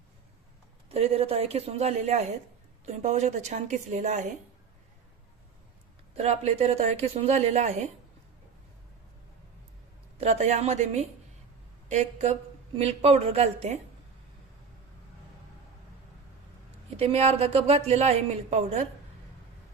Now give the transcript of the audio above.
तर इथे रताळे खिसून झालेले आहेत, तुम्ही पाहू शकता छान किसलेलं आहे. तर आपले इथे रताळे खिसून झालेलं आहे. तर आता यामध्ये मी 1 cup milk powder घालते. इथे मी अर्धा कप घातलेला आहे मिल्क पावडर.